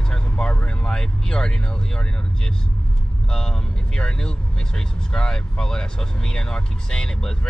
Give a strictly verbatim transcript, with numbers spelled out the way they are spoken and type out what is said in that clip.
In terms of barbering life, you already know, you already know the gist. Um, if you are new, make sure you subscribe, follow that social media. I know I keep saying it, but it's very